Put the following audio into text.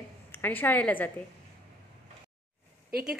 आणि शाळेला जाते. एक एक.